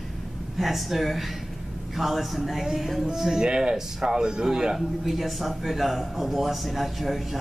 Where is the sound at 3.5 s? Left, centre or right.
Right.